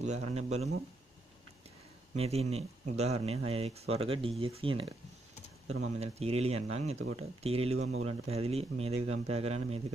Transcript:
උදාහරණයක් බලමු. මේ තියෙන්නේ උදාහරණය 6x වර්ග dx කියන එක. එතකොට මම මෙතන තීරය ලියන්නම්. එතකොට තීරය ලිව්වම ඔයගොල්ලන්ට පැහැදිලි මේ දෙක කම්පෙයාර් කරන්න මේ දෙක.